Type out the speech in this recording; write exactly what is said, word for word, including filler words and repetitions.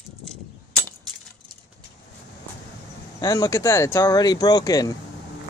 And look at that, it's already broken.